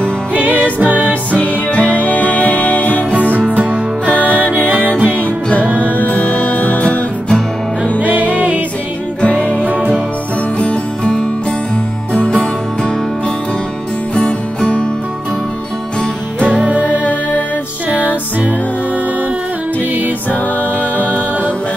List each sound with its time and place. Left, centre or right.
0.7 s music: right
1.4 s music: left
3.1 s music: right
4.0 s music: left
4.6 s music: right
5.8 s music: left
8.0 s music: right
9.2 s music: left
14.1 s music: left
16.5 s music: right